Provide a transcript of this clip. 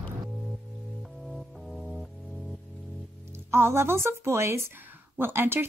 All levels of boys will enter